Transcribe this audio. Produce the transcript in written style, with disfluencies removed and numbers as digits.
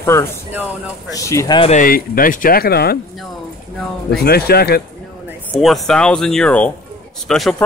Purse. No, no purse. She had a nice jacket on. No, no. It's a nice jacket. No, nice. 4,000 euro. Special price.